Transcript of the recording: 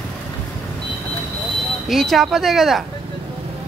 ఈ చేపదే కదా.